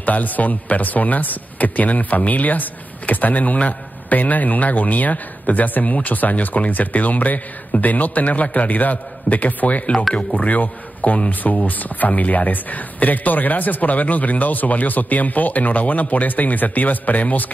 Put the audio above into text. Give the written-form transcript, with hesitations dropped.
Tal son personas que tienen familias, que están en una pena, en una agonía desde hace muchos años, con la incertidumbre de no tener la claridad de qué fue lo que ocurrió con sus familiares. Director, gracias por habernos brindado su valioso tiempo. Enhorabuena por esta iniciativa. Esperemos que